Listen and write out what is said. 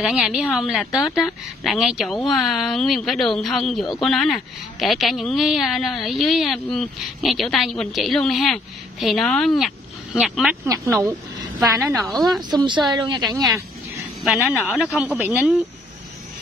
Cả nhà biết không, là Tết á là ngay chỗ nguyên một cái đường thân giữa của nó nè, kể cả những cái nơi ở dưới ngay chỗ tay Quỳnh chỉ luôn nè ha, thì nó nhặt mắt nhặt nụ và nó nở sum xê luôn nha cả nhà. Và nó nở nó không có bị nín.